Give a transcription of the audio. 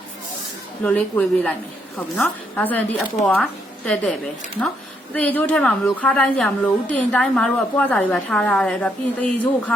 လိုလေးကွေးပေးလိုက်မယ်ဟုတ်ပြီနော်။ဒါဆိုရင်ဒီအပေါ်ကတဲ့တဲ့ပဲနော်။သားရေကြိုးထဲမှာမလို့ခါတိုင်းစရာမလိုတင်တိုင်းမတို့ကပွားစာတွေပါထားထားတယ်အဲ့ဒါပြင်သားရေကြိုးကိုခါ